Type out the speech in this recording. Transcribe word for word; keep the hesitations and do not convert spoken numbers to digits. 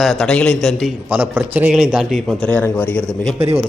தடைகளையும் தாண்டி, பல பிரச்சனைகளையும் தாண்டி இப்போ திரையரங்கு வருகிறது. மிகப்பெரிய ஒரு.